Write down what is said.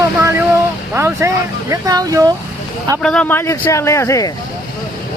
માલ એવો ભાવ છે, લેતા આવજો. આપણે તો માલિક છે, આ લે છે.